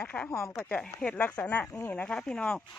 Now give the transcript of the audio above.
นะคะ หอมก็จะเฮ็ดลักษณะนี้นะคะ พี่น้อง